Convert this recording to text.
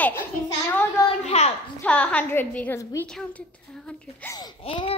Okay, now we're going to count to 100 because we counted to 100. And.